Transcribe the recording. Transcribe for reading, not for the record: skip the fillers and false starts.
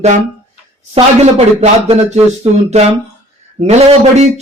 ఉంటాం, సాగిలపడి ప్రార్థన చేస్తూ ఉంటాం, నిలవబడి.